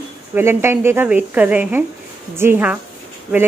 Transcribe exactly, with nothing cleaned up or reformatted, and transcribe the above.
Valentine day का wait कर रहे हैं। जी हाँ।